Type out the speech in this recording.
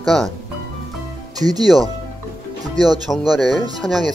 그러니까 드디어 정가를 사냥해.